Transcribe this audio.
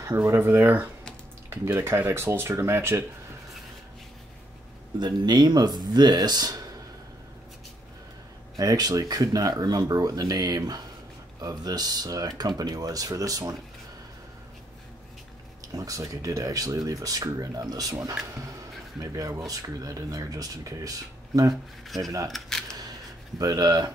or whatever they are. You can get a Kydex holster to match it. The name of this, I actually could not remember what the name of this company was for this one. Looks like I did actually leave a screw in on this one. Maybe I will screw that in there just in case. Nah, maybe not. But